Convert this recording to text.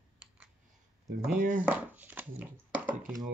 Them here, and taking all